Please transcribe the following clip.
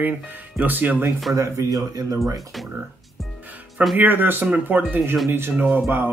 You'll see a link for that video in the right corner. From here, there's some important things you'll need to know about.